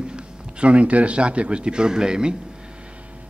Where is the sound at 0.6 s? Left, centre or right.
Right.